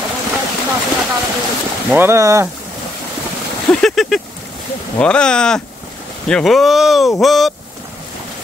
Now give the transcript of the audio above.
Bora! Bora! Errou!